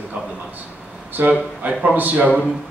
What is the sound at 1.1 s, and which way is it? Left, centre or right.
A man's voice, right.